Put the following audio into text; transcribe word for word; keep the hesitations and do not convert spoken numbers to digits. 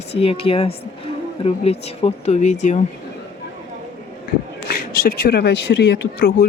Як я роблять фото, відео. Ще вчора ввечері я тут прогулювалася.